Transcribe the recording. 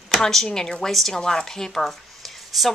punching and you're wasting a lot of paper. So